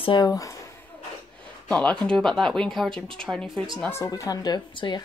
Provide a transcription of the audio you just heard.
So not a lot I can do about that. We encourage him to try new foods and that's all we can do. So yeah.